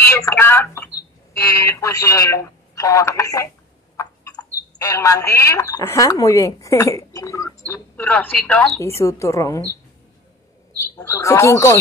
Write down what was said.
Está, pues, como se dice, el mandil. Ajá, muy bien. Un turroncito. Y su turrón. Un turrón. Su quincón.